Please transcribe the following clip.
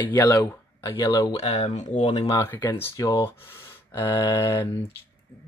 yellow warning mark against your